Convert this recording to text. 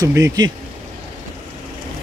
Subir aqui.